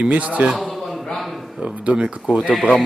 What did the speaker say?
Месте, в доме какого-то.